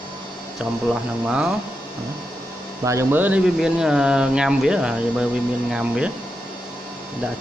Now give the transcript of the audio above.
ចំប្រឡោះហ្នឹងមក។ បាទ យើងមើលនេះវាមានងាំវា យើងមើលវាមានងាំវាដាក់។